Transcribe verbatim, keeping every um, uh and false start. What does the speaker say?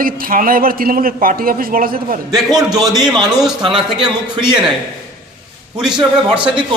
কি থানা এবার তৃণমূলের পার্টি অফিস বলা যেতে পারে? দেখুন, যদি মানুষ থানা থেকে মুখ ফিরিয়ে নেয়, পুলিশের উপরে ভরসা দিক।